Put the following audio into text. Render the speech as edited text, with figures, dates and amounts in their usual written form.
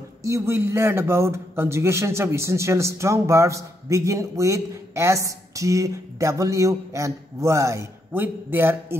You will learn about conjugations of essential strong verbs begin with S, T, W and Y with their